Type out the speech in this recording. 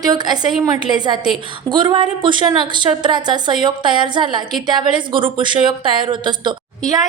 योग असेही म्हटले जाते. गुरुवारी पुष्य नक्षत्राचा संयोग तयार झाला की त्यावेळेस गुरुपुष्ययोग तयार होत असतो. या.